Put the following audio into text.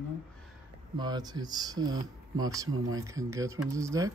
But it's maximum I can get from this deck.